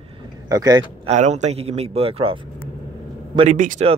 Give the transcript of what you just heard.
Okay? I don't think he can beat Bud Crawford. But he beats the other.